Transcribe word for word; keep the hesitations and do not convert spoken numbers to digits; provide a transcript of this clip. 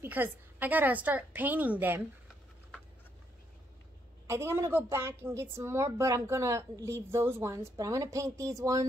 Because I gotta start painting them. I think I'm gonna go back and get some more, but I'm gonna leave those ones. But I'm gonna paint these ones.